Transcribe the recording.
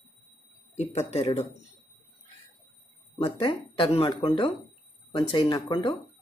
22. ಮತ್ತು ಟರ್ನ್ ಮಾಡಿಕೊಂಡು ಒಂದು ಚೈನ್ ಹಾಕ್ಕೊಂಡು.